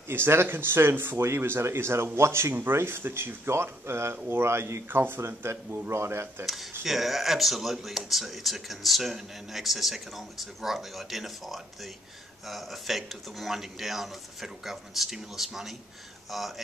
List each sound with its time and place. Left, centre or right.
0.1 s speech: right
6.4 s speech: centre